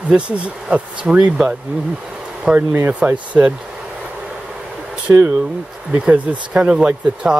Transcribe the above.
This is a 3-button. Pardon me if I said 2, because it's kind of like the top.